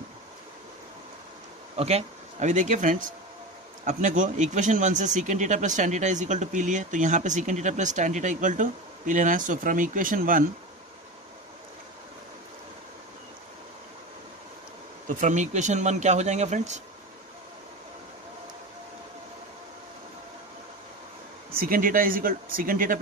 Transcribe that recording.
Okay, अभी देखिए friends, अपने को इक्वेशन 1 से secant theta plus tan theta is equal to P लिए, तो यहाँ पे secant theta plus tan theta equal to P लेना है। So from equation 1, तो from equation 1 क्या हो जाएगा friends, secant theta plus